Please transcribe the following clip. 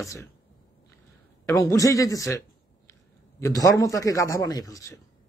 আছে এবং বুঝেই যাইতেছে যে ধর্ম তাকে গাধা বানিয়ে ফেলছে।